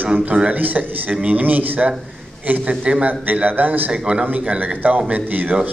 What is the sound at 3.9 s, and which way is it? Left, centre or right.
A man's voice, right.